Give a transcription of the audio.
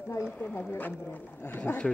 Now you can have your umbrella.